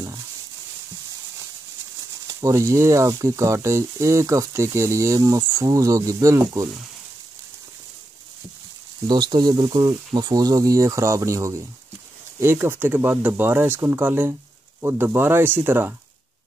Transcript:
और ये आपकी कार्टेज एक हफ्ते के लिए महफूज होगी। बिल्कुल दोस्तों, ये बिल्कुल महफूज होगी, ये ख़राब नहीं होगी। एक हफ्ते के बाद दोबारा इसको निकालें और दोबारा इसी तरह।